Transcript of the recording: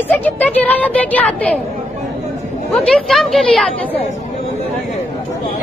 कितना किराया दे के आते हैं, वो किस काम के लिए आते सर?